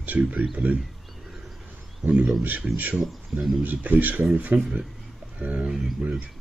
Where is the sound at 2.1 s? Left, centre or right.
Right.